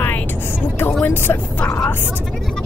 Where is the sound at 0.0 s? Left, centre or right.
Left.